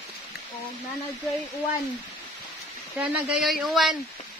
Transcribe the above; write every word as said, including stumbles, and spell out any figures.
Og Nana Joy uwan. Nana gayoy uwan.